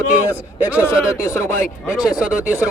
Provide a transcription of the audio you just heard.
137 रुपये, 137.